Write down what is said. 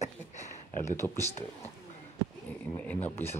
Δεν το πιστεύω. Είναι απίστευτο.